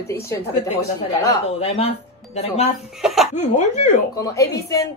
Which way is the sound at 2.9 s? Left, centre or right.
Centre.